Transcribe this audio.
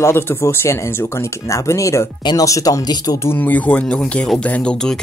Ladder tevoorschijn en zo kan ik naar beneden. En als je het dan dicht wilt doen, moet je gewoon nog een keer op de hendel drukken.